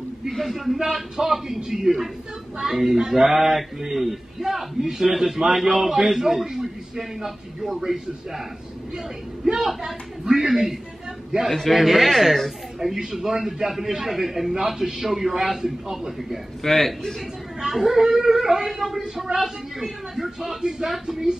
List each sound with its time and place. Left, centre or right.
0.3 s speech: centre
0.7 s a man's voice: centre
2.6 s a man's voice: right; by 7.8 s centre
9.4 s a man's voice: right
11.7 s a man's voice: centre
16.6 s a man's voice: centre
17.7 s a man's voice: centre
18.9 s a man's voice: centre